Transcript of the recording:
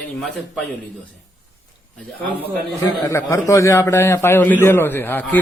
એની માથે જ પાયો લીધો છે. આજે આ મકાન એટલે ફરતો જે આપણે અહીંયા પાયો લીધેલો છે, હા.